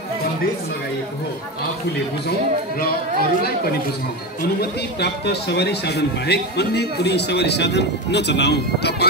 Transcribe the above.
बन्देज लगाइएको हो। आफूले बुझौँ र अरूलाई पनि बुझाउँ। अनुमति प्राप्त सवारी साधन बाहेक अन्य कुनै सवारी साधन नचलाऊ।